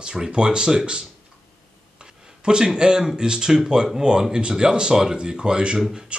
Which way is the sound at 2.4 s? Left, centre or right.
Right.